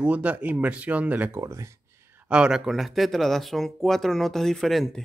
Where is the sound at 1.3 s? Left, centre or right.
Right.